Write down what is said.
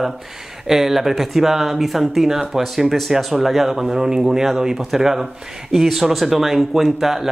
La perspectiva bizantina pues siempre se ha soslayado, cuando no ninguneado y postergado, y solo se toma en cuenta la